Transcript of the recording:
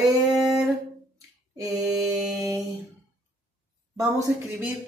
Ver, vamos a escribir.